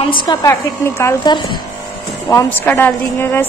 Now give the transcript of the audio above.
Worms का packet निकाल कर वॉर्म्स का डाल देंगे गाइस।